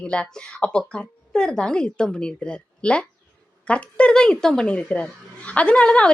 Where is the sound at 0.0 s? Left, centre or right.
Centre.